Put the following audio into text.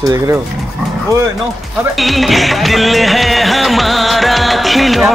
देख रहे हो? ओए नो, अबे दिल है हमारा।